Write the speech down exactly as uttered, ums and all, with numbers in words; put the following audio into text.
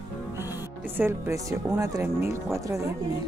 Ese es el precio, una tres mil, cuatro diez mil.